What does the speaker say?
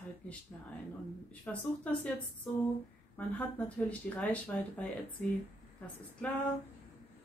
Halt nicht mehr ein. Und ich versuche das jetzt so. Man hat natürlich die Reichweite bei Etsy, das ist klar.